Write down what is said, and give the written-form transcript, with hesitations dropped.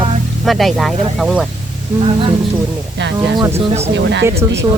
มาได้หลายน้ำเขางวด 00 นี่แหละ จ้า อ๋อ งวด 00 700